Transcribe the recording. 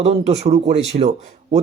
তদন্ত শুরু করেছিল।